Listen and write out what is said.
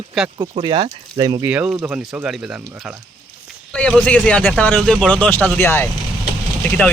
কাক করিয়া যাইমুগি। হেউ দেখো নিচেও গাড়ি বেজান খাড়া। পৌঁছে গেছি। আর দেখতা পারো যে বড় 10টা যদি আয়, তে কিতা।